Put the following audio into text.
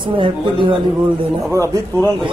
में हैप्पी दिवाली बोल देना। अब अभी तुरंत।